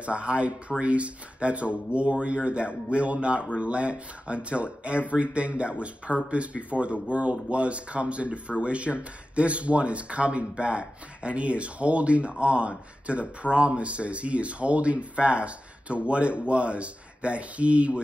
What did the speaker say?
A high priest, that's a warrior that will not relent until everything that was purposed before the world was comes into fruition. This one is coming back, and he is holding on to the promises. He is holding fast to what it was that he was.